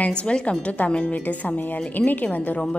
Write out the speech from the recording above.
Friends, welcome to Tamil வீட்டு சமையல். இன்றைக்கி வந்து ரொம்ப